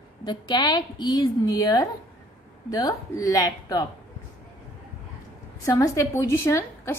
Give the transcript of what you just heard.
The cat is near the laptop. समजते position?